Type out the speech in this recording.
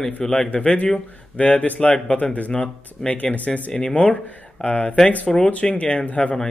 If you like the video, the dislike button does not make any sense anymore. Thanks for watching and have a nice